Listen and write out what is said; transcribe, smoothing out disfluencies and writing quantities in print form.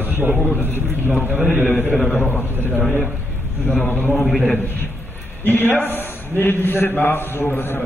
Sirocco, je ne sais plus qui l'entraînait, il avait fait la majeure partie de sa carrière sous un entraînement britannique. Ignace, né le 17 mars, jour de la Saint.